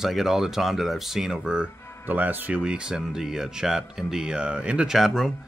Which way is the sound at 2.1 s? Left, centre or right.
Right.